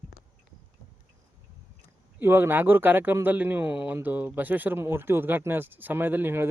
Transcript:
ಇವಾಗ ನಾಗೂರು ಕಾರ್ಯಕ್ರಮದಲ್ಲಿ ನೀವು ಒಂದು ಬಸವೇಶ್ವರ ಮೂರ್ತಿ ಉದ್ಘಾಟನೆ ಸಮಯದಲ್ಲಿ ನೀವು ಹೇಳಿದ್ರಿ.